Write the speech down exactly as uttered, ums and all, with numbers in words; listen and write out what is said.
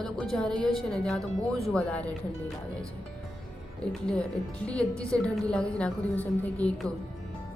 લોકો જ્યાં રહીએ છીએ ને ત્યાં તો બહુ જ વધારે ઠંડી લાગે છે, એટલે એટલી અતિશય ઠંડી લાગે છે ને આખો દિવસ એમ થાય કે એક.